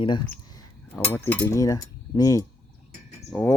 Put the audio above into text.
นี่นะ เอามาติดอย่างนี้นะ นี่ โอ้